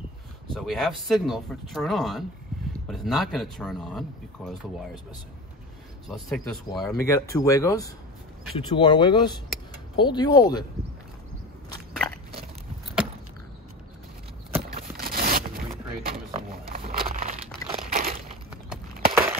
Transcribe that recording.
So we have signal for it to turn on, but it's not going to turn on because the wire's missing. So let's take this wire. Let me get two Wagos, two wire Wagos. Hold, you hold it. Recreate the missing wire.